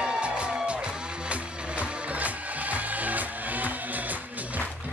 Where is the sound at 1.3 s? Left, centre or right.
Right.